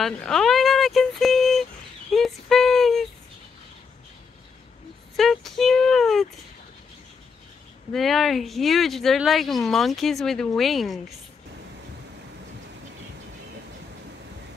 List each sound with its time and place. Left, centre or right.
0.0 s speech: centre
2.1 s female singing: centre
5.1 s speech: centre
7.9 s speech: centre